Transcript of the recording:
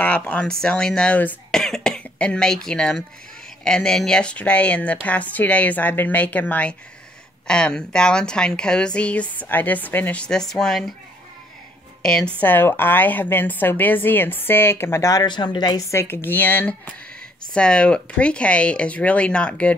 On selling those and making them. And then yesterday and the past 2 days, I've been making my Valentine cozies. I just finished this one. And so I have been so busy and sick, and my daughter's home today sick again. So pre-K is really not good.